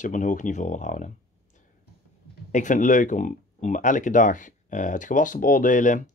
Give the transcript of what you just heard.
Op een hoog niveau wil houden. Ik vind het leuk om elke dag het gewas te beoordelen.